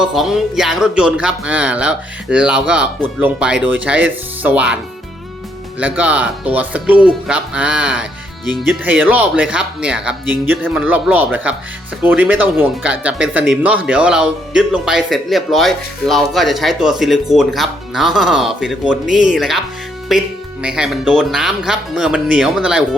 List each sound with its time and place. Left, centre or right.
0.0 s speech: centre
5.8 s speech: centre